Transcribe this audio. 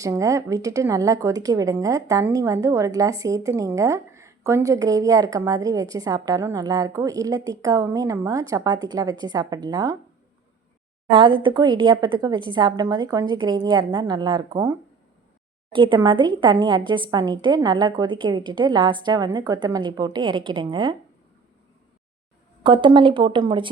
விட்டுட்டு நல்லா கொதிக்க விடுங்க. தண்ணி வந்து ஒரு கிளாஸ் சேர்த்து நீங்கள் கொஞ்சம் கிரேவியாக இருக்க மாதிரி வச்சு சாப்பிட்டாலும் நல்லாயிருக்கும். இல்லை திக்காவுமே நம்ம சப்பாத்திக்கெலாம் வச்சு சாப்பிடலாம். சாதத்துக்கும் இடியாப்பத்துக்கும் வச்சு சாப்பிடும் போது கொஞ்சம் கிரேவியாக இருந்தால் நல்லாயிருக்கும். அதுக்கேற்ற மாதிரி தண்ணி அட்ஜஸ்ட் பண்ணிவிட்டு நல்லா கொதிக்க விட்டுட்டு லாஸ்ட்டாக வந்து கொத்தமல்லி போட்டு இறக்கிடுங்க. கொத்தமல்லி போட்டு முடிச்சு.